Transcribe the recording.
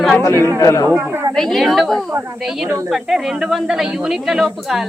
200 యూనిట్ల లోపు. 1000 లోపు అంటే 200 యూనిట్ల లోపు.